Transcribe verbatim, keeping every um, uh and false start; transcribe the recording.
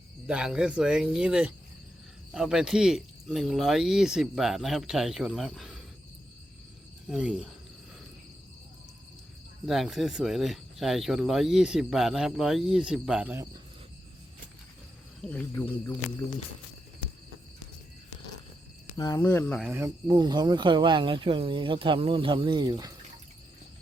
ด่างสวยๆอย่างนี้เลย เอาไปที่หนึ่งร้อยยี่สิบบาทนะครับ ชายชนนะครับ นี่ ด่างสวยๆเลย ชายชนร้อยยี่สิบบาทนะครับร้อยยี่สิบบาทนะครับ ยุงยุงยุง มามืดหน่อยนะครับบุ้งเขาไม่ค่อยว่างนะช่วงนี้เขาทำนู่นทำนี่อยู่